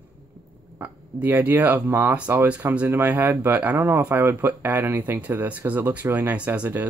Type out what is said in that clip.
The idea of moss always comes into my head, but I don't know if I would add anything to this because it looks really nice as it is.